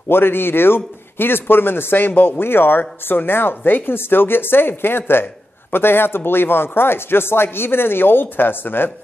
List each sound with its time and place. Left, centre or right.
0.1 s speech: left